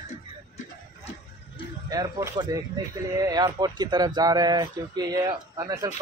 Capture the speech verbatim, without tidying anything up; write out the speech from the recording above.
Airport को देखने के लिए एयरपोर्ट की तरफ जा रहे हैं, क्योंकि ये अरुणाचल।